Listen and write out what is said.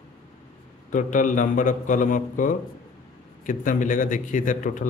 Total number of column आपको कितना मिलेगा, देखिए इधर टोटल।